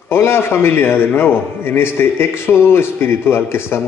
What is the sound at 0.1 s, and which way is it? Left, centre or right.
A man's voice, left.